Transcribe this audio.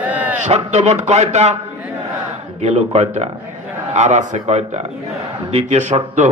শর্ত মোট কয়টা? গেল কয়টা? আর আছে কয়টা? দ্বিতীয় শর্ত।